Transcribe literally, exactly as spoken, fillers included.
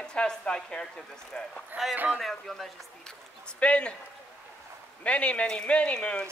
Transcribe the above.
Test thy character this day. I am honored, Your Majesty. It's been many, many, many moons.